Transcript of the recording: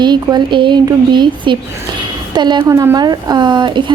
Equal A into B C। তাহলে এখন আমার এখানে।